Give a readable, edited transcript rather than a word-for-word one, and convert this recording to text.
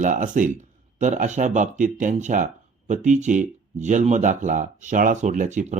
असेल तर अशा बाबतीत त्यांच्या पतीचे जन्मदाखला, शाळा सोडल्याचे.